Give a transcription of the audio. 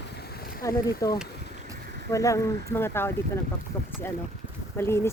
Ano dito, walang mga tao dito nagpaputok kasi ano, malinis.